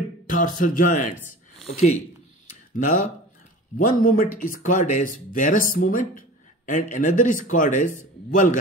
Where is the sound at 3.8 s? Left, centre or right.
Left.